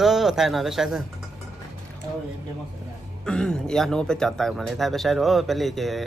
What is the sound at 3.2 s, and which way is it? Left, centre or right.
Speech, centre.